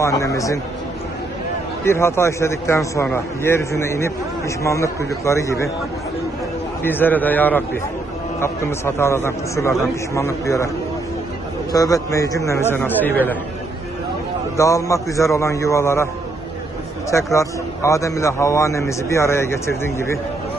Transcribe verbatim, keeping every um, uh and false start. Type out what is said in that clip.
Annemizin bir hata işledikten sonra yeryüzüne inip pişmanlık duydukları gibi bizlere de ya Rabbi yaptığımız hatalardan, kusurlardan pişmanlık duyarak tövbe etmeyi cümlemize nasip eyle. Dağılmak üzere olan yuvalara tekrar Adem ile Havva annemizi bir araya getirdiğin gibi.